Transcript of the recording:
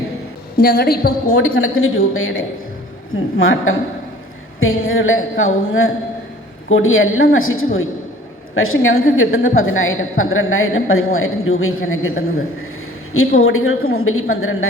ഞങ്ങളുടെ ഇപ്പം കോടിക്കണക്കിന് രൂപയുടെ മാട്ടം, തെങ്ങുകൾ, കവുങ്ങ്, കൊടിയെല്ലാം നശിച്ചു പോയി. പക്ഷെ ഞങ്ങൾക്ക് കിട്ടുന്നത് 10,000, 12,000, 13,000 രൂപയൊക്കെയാണ് കിട്ടുന്നത്. ഈ കോടികൾക്ക് മുമ്പിൽ ഈ 12,000.